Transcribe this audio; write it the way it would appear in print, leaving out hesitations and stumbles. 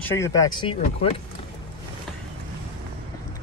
Show you the back seat real quick.